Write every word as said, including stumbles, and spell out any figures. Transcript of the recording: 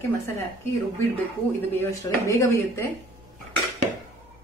ಮಸಾಲೆ ಹಾಕಿ ರುಬ್ಬಿಡ್ಬೇಕು. ಇದು ಬೇಯೋಷ್ಟರಲ್ಲಿ ಬೇಗ ಬೇಯುತ್ತೆ.